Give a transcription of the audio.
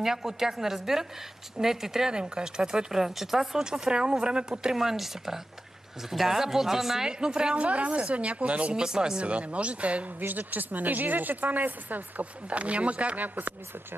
Някои от тях не разбират. Не, ти трябва да им кажеш, това е твоето предаване, че това се случва в реално време, по три манджи се правят. Да, за по 12, в реално време са някои си мислят, 15, да. Не може, те виждат, че сме на живо. И виждат, че това не е съвсем скъпо. Да, няма как. Някой си мисля, че